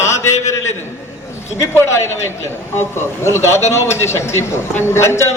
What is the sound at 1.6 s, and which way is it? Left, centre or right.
A man's voice, left.